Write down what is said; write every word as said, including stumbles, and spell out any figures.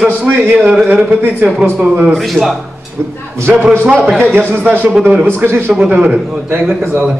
Зайшли, і ре- репетиція просто... е, Прийшла. Вже пройшла? Так я, я ж не знаю, що буде говорити. Ви скажіть, що буде говорити. Ну, так як ви казали.